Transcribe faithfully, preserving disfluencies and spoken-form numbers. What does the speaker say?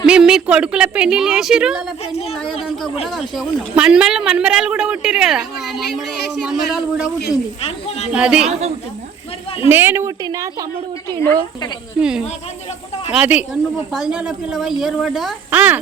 మీ మీ కొడుకుల పెళ్లిళ్ళు చేసిర్రు. పిల్లల పెళ్లి అయ్యేదాకా కూడా కలిసే ఉన్నాం. మన్మళ్ళు మన్మరాలు కూడా పుట్టిరు కదా. మన్మరాలు మన్మరాలు కూడా పుట్టింది. అది నేను పుట్టినా, తమ్ముడు పుట్టిండు. ఉమ్. అది నువ్వు పది నెలల పిల్లవా ఏరుపడ్డా. ఆ.